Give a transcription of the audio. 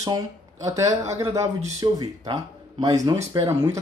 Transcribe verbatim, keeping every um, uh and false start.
Som até agradável de se ouvir, tá? Mas não espera muita.